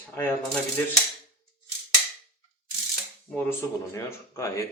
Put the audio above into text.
Ayarlanabilir borusu bulunuyor. Gayet.